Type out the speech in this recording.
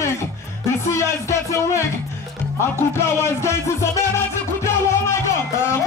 You see, it's getting weak. And Kudawa is getting some energy. Kudawa, oh my God.